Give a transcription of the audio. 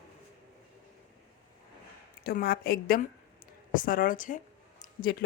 તો માપ એકદમ સરળ છે, જેટલું.